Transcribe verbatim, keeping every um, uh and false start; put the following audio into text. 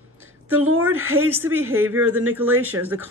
The Lord hates the behavior of the Nicolaitans, the